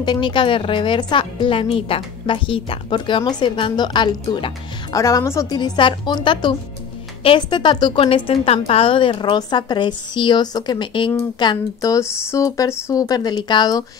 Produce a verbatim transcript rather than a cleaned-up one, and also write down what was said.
Técnica de reversa planita, bajita, porque vamos a ir dando altura. Ahora vamos a utilizar un tatú. Este tatú con este entampado de rosa precioso que me encantó, súper, súper delicado.